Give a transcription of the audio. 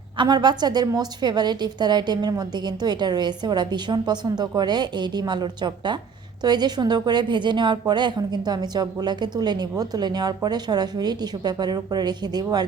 আমার বাচ্চাদের most favourite ইফতার আইটেমের মধ্যে কিন্তু এটা রয়েছে, ওরা ভীষণ পছন্দ করে এই ডিম আলুর চপটা। তো এই যে সুন্দর করে ভেজে নেওয়ার পরে এখন কিন্তু আমি চপগুলোকে তুলে নিব। তুলে নেওয়ার পরে সরাসরি টিস্যু পেপারের উপরে রেখে দিব। আর